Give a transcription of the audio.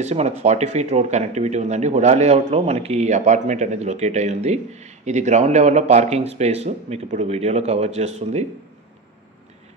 మనకు 40 feet road connectivity ఉందండి. హుడా లేఅవుట్లో మనకి అపార్ట్మెంట్ అనేది లొకేట్ అయి ఉంది. ఇది గ్రౌండ్ లెవెల్లో పార్కింగ్ స్పేస్ మీకు ఇప్పుడు వీడియోలో కవర్ చేస్తుంది.